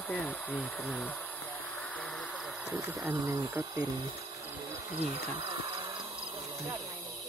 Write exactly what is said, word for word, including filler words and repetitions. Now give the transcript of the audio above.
เพื่อนนี่กำลัง อีกอันหนึ่งก็เป็น นี่ค่ะ